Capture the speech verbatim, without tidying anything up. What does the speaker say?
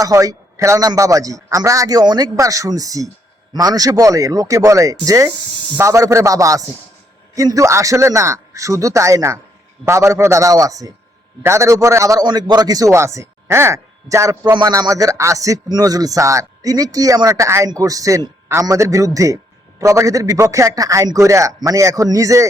হয়, ঠেলার নাম বাবাজি। আমরা আগে অনেকবার শুনছি, মানুষে বলে, লোকে বলে যে বাবার উপরে বাবা আছে, কিন্তু আসলে না, শুধু তাই না, বাবার উপরে দাদাও আছে, দাদার উপরে আবার অনেক বড় কিছুও আছে। হ্যাঁ, যার প্রমাণ আমাদের আসিফ নজরুল স্যার। তিনি কি এমন একটা আইন করছেন আমাদের বিরুদ্ধে, প্রবাসীদের বিপক্ষে একটা আইন কইরা, মানে এখন নিজে।